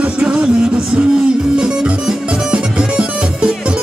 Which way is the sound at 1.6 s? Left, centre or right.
Centre.